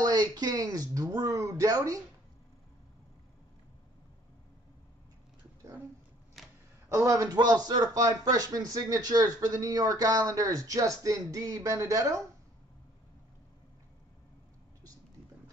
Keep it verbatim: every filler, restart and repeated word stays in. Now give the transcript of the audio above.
L A Kings, Drew Doughty. Drew Doughty. eleven twelve certified freshman signatures for the New York Islanders, Justin DiBenedetto. Justin DiBenedetto.